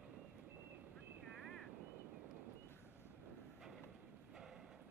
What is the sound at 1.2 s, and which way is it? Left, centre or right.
Vehicle, centre.